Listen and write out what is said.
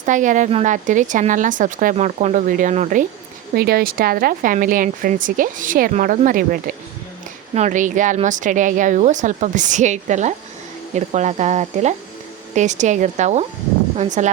ಹೊಸ್ದಾಗಿ ಯಾರ್ಯಾರು ನೋಡತ್ತೀರಿ, ಚಾನಲ್ನ ಸಬ್ಸ್ಕ್ರೈಬ್ ಮಾಡಿಕೊಂಡು ವಿಡಿಯೋ ನೋಡಿರಿ. ವಿಡಿಯೋ ಇಷ್ಟ ಆದ್ರೆ ಫ್ಯಾಮಿಲಿ ಆ್ಯಂಡ್ ಫ್ರೆಂಡ್ಸಿಗೆ ಶೇರ್ ಮಾಡೋದು ಮರಿಬೇಡ್ರಿ. ನೋಡಿರಿ, ಈಗ ಆಲ್ಮೋಸ್ಟ್ ರೆಡಿ ಆಗ್ಯಾವ ಇವು. ಸ್ವಲ್ಪ ಬಿಸಿ ಐತಲ್ಲ, ಹಿಡ್ಕೊಳಕ್ಕಾಗತ್ತಿಲ್ಲ. ಟೇಸ್ಟಿಯಾಗಿರ್ತಾವೆ. ಒಂದ್ಸಲ.